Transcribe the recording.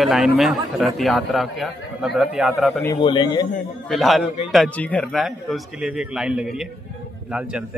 Line में रथ यात्रा, क्या मतलब रथ यात्रा तो नहीं बोलेंगे, फिलहाल टच ही करना है तो उसके लिए भी एक लाइन लग रही है। फिलहाल चलते हैं।